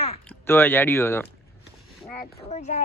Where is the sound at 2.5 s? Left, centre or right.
Centre.